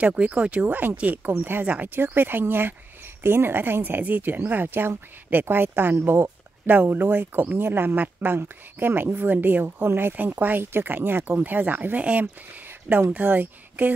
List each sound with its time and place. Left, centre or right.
0.0 s a woman's voice: right